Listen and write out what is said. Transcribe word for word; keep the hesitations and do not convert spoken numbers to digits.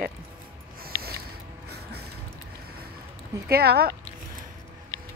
You get up.